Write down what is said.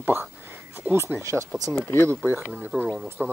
Запах вкусный. Сейчас пацаны приедут, поехали, мне тоже он устанавливать.